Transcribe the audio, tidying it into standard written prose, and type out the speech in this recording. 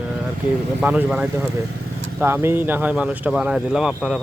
আর কি মানুষ বানাইতে হবে। তা আমি না হয় মানুষটা বানায় দিলাম, আপনারা।